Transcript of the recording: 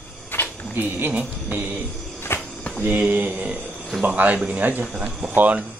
Di ini, di terbengkalai begini aja kan, pohon.